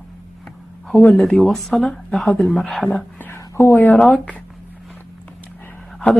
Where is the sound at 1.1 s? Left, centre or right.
Centre.